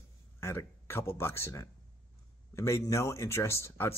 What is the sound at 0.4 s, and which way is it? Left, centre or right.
Speech, left.